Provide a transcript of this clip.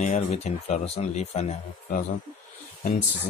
With inflorescence, leaf and inflorescence and.